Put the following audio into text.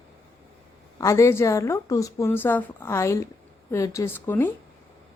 అదే జార్లో 2 spoons of oil వేడి చేసుకొని.